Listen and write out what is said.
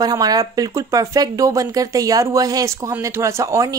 पर हमारा बिल्कुल परफेक्ट डो बनकर तैयार हुआ है। इसको हमने थोड़ा सा और।